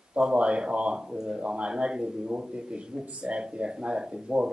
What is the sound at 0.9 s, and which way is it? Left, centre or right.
A man's voice, centre.